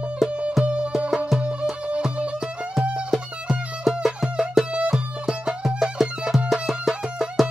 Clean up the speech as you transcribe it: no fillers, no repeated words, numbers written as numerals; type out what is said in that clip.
(no speech)